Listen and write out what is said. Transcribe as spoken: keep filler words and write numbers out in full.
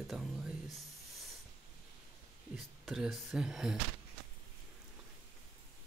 बताऊंगा इस इस तरह से है।